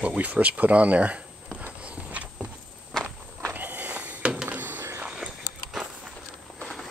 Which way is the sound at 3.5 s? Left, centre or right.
Right.